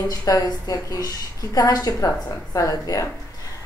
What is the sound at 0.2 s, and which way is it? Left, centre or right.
Speech, left.